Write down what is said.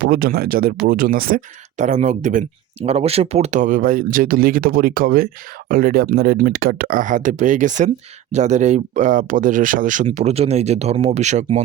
প্রয়োজন হয়, যাদের প্রয়োজন আছে তারা নক দেবেন। আর অবশ্যই পড়তে হবে ভাই, যেহেতু লিখিত পরীক্ষা হবে। অলরেডি আপনার অ্যাডমিট কার্ড হাতে পেয়ে গেছেন। যাদের এই পদের সাজেশন প্রয়োজন, এই যে ধর্ম বিষয়ক।